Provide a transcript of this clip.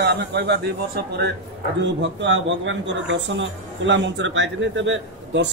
ଆମେ କହିବା 2 ବର୍ଷ ପରେ ଯୋଉ ଭକ୍ତ ଆଉ ଭଗବାନଙ୍କର ଦର୍ଶନ ଖୋଲା ମଞ୍ଚରେ ପାଇଛନ୍ତି, ତେବେ।